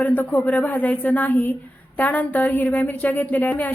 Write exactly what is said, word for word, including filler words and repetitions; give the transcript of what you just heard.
खोबरं भाजायचं नाही. त्यानंतर हिरव्या मिरच्या घेतलेल्या मी.